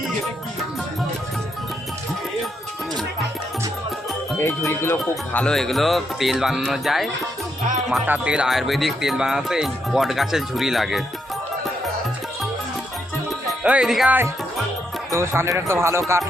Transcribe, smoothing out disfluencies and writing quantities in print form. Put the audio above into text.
এই ঝুড়িগুলো খুব ভালো, এগুলো তেল বানানো যায়, মাথা তেল, আয়ুর্বেদিক তেল বানাতে এই বট গাছের ঝুড়ি লাগে। ওই এদিকে আয়। তো সামনেটা তো ভালো কাঠ।